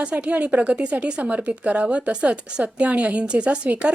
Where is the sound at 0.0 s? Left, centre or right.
Right.